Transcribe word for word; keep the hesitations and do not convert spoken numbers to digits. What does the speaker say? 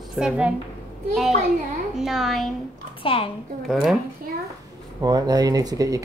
Seven, eight, nine, ten. Go then. Right, now you need to get your